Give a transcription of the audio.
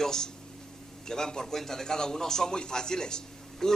Que van por cuenta de cada uno son muy fáciles.